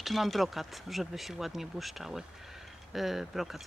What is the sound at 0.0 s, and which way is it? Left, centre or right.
Speech, centre.